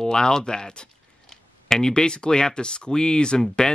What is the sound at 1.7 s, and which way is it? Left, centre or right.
Speech, left.